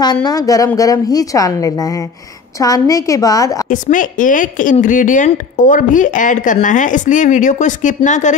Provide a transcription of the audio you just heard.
छानना गरम गरम ही छान लेना है। छानने के बाद इसमें एक इंग्रेडिएंट और भी ऐड करना है, इसलिए वीडियो को स्किप ना करें।